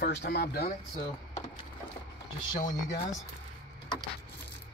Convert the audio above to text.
First time I've done it, so just showing you guys.